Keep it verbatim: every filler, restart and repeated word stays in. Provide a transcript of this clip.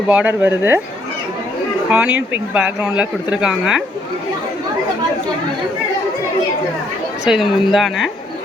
Border வருது. Onion pink பேக்ரவுண்டில் கொடுத்துருக்காங்க. ஸோ இது முந்தான.